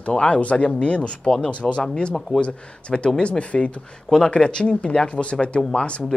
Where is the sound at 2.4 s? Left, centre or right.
Left.